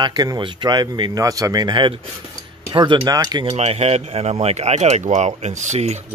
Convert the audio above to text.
Knocking was driving me nuts. I mean, I had heard the knocking in my head, and I'm like, I got to go out and see.